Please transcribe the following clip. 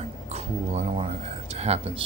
Cool. I don't want that to happen.